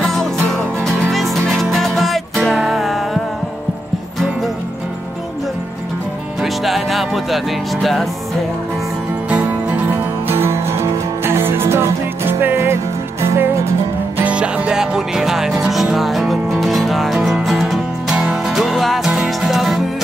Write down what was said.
Hause, wir wissen nicht mehr weiter. Junge, Junge, brich deiner Mutter nicht das Herz. Es ist doch nicht zu spät, nicht zu spät, dich an der Uni einzuschreiben, schreiben. Du hast dich dafür.